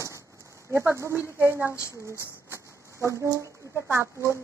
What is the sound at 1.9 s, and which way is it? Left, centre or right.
Speech, right.